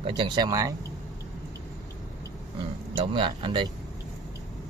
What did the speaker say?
Coi chừng xe máy. Ừ, đúng rồi, anh đi.